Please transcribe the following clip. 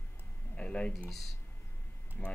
I like this. My.